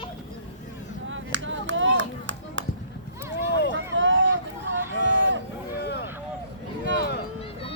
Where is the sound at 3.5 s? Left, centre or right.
Left.